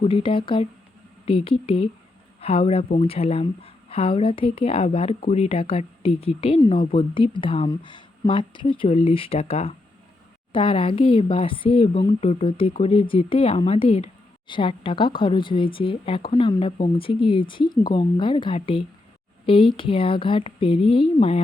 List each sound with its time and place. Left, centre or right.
0.0 s a woman's voice: left